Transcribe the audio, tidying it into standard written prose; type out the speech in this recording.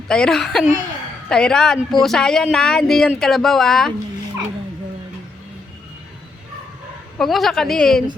Tyron. Tyron, pusa yan ah. Hindi yan kalabaw ah. Ganyan yung ginagawa niya. Huwag mo sakalin.